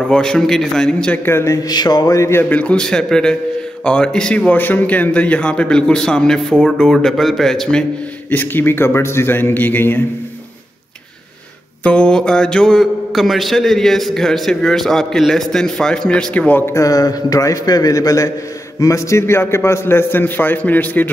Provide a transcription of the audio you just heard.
Washroom की designing check कर लें, शॉवर एरिया बिल्कुल सेपरेट है और इसी वॉशरूम के अंदर यहाँ पे बिल्कुल सामने 4 door double patch में इसकी भी कबर्ड्स डिज़ाइन की गई हैं। तो जो कमर्शियल एरिया इस घर से व्यूअर्स आपके less than 5 minutes के वॉक ड्राइव पे अवेलेबल है। मस्जिद भी आपके पास less than 5 minutes की।